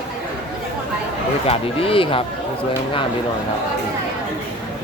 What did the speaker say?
บรรยากาศดีๆครับสวยๆงามๆพี่น้องครับ